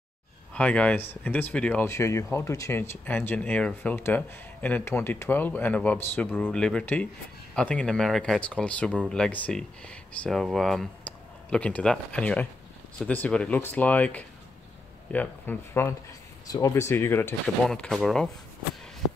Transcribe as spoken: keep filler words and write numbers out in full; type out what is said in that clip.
Hi guys, in this video I'll show you how to change engine air filter in a twenty twelve and above Subaru Liberty. I think in America it's called Subaru Legacy. So um, look into that anyway. So this is what it looks like, yeah, from the front. So obviously you gotta take the bonnet cover off.